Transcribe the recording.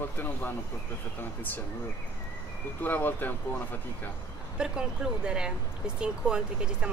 Volte non vanno perfettamente insieme. Cultura a volte è un po' una fatica. Per concludere questi incontri che ci stiamo